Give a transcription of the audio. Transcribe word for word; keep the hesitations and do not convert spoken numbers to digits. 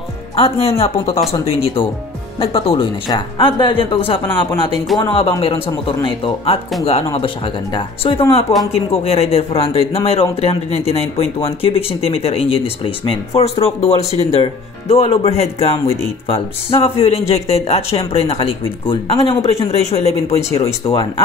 At ngayon nga pong two thousand twenty-two, nagpatuloy na siya. At dahil dyan, pag-usapan na nga po natin kung ano nga bang meron sa motor na ito at kung gaano nga ba siya kaganda. So ito nga po ang Kymco K-Rider four hundred na mayroong three hundred ninety-nine point one cubic centimeter engine displacement, four-stroke dual cylinder, dual overhead cam with eight valves, naka-fuel injected at syempre naka-liquid cooled. Ang kanyang operation ratio eleven point zero is to one.